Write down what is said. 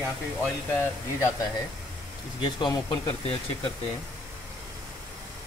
यहाँ पे ऑयल का गेज आता है, इस गेज को हम ओपन करते हैं, चेक करते हैं।